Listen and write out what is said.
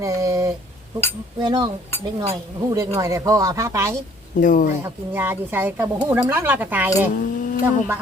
ลูกเอื้อน้องเด็กหน่อยฮู้เด็กหน่อยแต่พ่อเอาพาไป โดย ไปเอากินยาอยู่ใช้ก็บ่ฮู้น้ำลังลาก็ตายเลยเจ้าฮู้